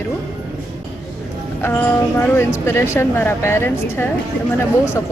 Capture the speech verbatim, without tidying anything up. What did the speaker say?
અ, મારું ઇન્સ્પિરેશન મારા પેરેન્ટ્સ છે. એ મને બહુ સપોર્ટ.